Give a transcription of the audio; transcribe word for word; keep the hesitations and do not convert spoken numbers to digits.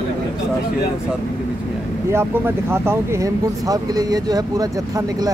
सात छः और सात दिन के बीच में आएंगे। ये आपको मैं दिखाता हूँ कि हेमकुंड साहब के लिए ये जो है पूरा जत्था निकला।